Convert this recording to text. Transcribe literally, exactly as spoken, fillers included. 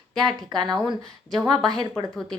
त्या ठिकाणाहून जेव्हा बाहेर पडत होते.